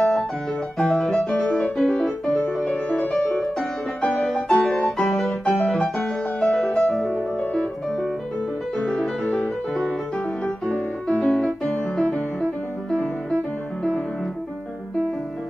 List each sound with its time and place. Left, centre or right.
0.0 s piano: centre
0.7 s music: centre
1.3 s music: centre
2.9 s music: left
3.3 s music: centre
6.4 s music: centre
6.7 s music: centre
11.1 s music: centre
12.9 s music: centre